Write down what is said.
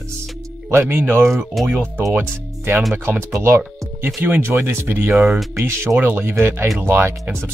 Let me know all your thoughts down in the comments below. If you enjoyed this video, be sure to leave it a like and subscribe.